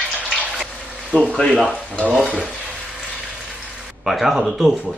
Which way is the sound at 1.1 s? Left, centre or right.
Left.